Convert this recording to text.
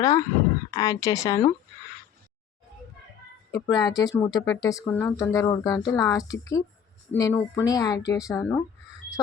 Add చేశాను. ఇప్పుడు add చేసి మూత పెట్టేసుకున్నాం. తొందరగా ఉడకాలంటే లాస్ట్కి నేను ఉప్పుని యాడ్ చేశాను. సో.